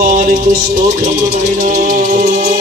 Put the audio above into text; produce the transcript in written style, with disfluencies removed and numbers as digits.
నీకు స్తోత్రములు నాయనా.